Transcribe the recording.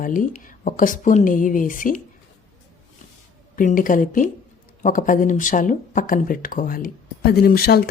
ఒక స్పూన్ నెయ్యి వేసి పిండి కలిపి ఒక 10 నిమిషాలు పక్కన పెట్టుకోవాలి. 10 నిమిషాల.